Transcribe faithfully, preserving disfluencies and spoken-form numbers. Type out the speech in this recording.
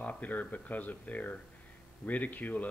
Popular because of their ridicule.